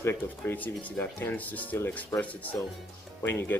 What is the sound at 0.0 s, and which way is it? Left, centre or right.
Speech, left.